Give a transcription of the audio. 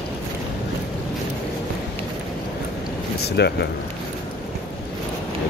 السلاح.